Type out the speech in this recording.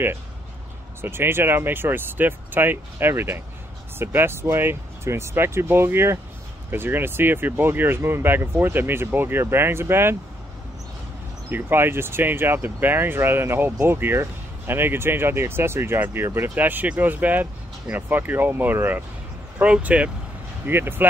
Shit. So change that out, make sure it's stiff, tight, everything. It's the best way to inspect your bull gear, because you're going to see if your bull gear is moving back and forth. That means your bull gear bearings are bad. You could probably just change out the bearings rather than the whole bull gear, and then you can change out the accessory drive gear. But if that shit goes bad, you're going to fuck your whole motor up. Pro tip, you get the flat.